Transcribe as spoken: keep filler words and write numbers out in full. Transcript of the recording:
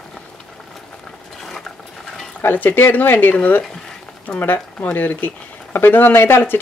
കലച്ചട്ടിയായിരുന്നു വേണ്ടിയിരുന്നത് നമ്മുടെ മോരുകറിക്ക്. അപ്പോൾ ഇത് നന്നായി തിളച്ചിട്ട്.